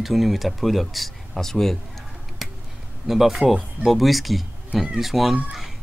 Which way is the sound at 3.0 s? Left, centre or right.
Centre.